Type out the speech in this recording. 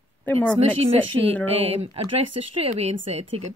They're more of an Smushy Mushy exception than a rule. addressed it straight away and said, take it.